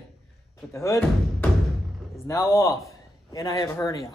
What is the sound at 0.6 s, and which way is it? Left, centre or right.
Speech, centre.